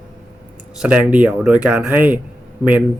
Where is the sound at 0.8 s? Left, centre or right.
Centre.